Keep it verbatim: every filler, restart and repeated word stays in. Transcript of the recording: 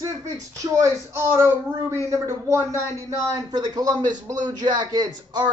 Pacific's Choice Auto Ruby number to one ninety-nine for the Columbus Blue Jackets.